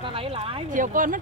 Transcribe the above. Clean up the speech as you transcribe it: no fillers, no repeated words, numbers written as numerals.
ปลาไหลหลาย เที่ยวก่อนมัน